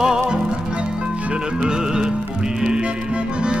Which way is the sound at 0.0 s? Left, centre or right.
Centre.